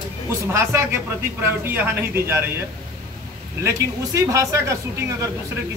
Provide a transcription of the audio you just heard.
उस भाषा के प्रति प्रायोरिटी यहाँ नहीं दी जा रही है, लेकिन उसी भाषा का शूटिंग अगर दूसरे।